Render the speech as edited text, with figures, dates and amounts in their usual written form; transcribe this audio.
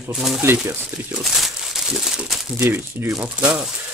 Тут на наклейке, смотрите, вот где-то тут 9 дюймов, да.